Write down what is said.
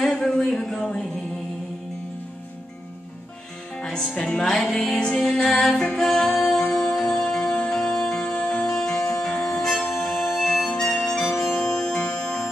Wherever we're going, I spend my days in Africa.